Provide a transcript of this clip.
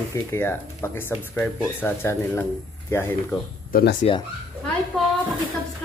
Kaya paki-subscribe po sa channel ng tiyahin ko. Ito na siya. Hi po, paki-subscribe.